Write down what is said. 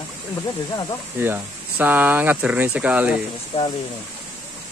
Sumbernya dari sana toh? Iya, sangat jernih sekali. Jernih sekali ini.